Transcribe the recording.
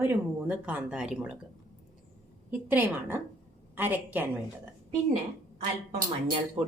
ഒരു 3 കാന്താരി മുളക്. ഇത്രയുമാണ് അരയ്ക്കാൻ വേണ്ടത്. പിന്നെ അല്പം മഞ്ഞൾപ്പൊടി.